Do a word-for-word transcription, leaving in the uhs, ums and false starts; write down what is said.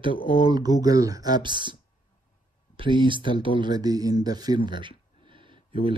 All Google apps pre-installed already in the firmware. You will